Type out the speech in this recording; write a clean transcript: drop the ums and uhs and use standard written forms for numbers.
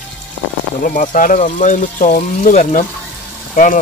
നമ്മൾ മസാല നന്നായി ഒന്ന് ചുവന്ന് വരണം, അപ്പോഴാണ്.